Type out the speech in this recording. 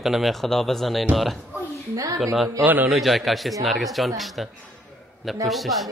کنم خدا بزنه اینا را. نه. اونو جای کوش است، نرگس جان کشته در پشتش.